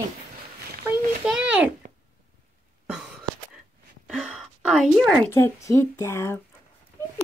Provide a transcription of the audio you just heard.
What are you doing? Oh, you are so cute, though.